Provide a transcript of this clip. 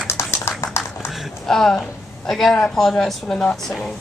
Again, I apologize for the not singing.